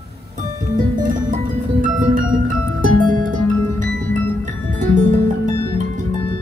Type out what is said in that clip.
(no speech)